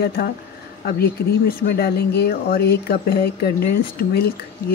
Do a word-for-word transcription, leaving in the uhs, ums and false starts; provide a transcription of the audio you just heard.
था। अब ये क्रीम इसमें डालेंगे और एक कप है कंडेंस्ड मिल्क। ये।